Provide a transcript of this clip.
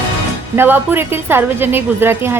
नवापूर येथील सार्वजनिक गुजराती.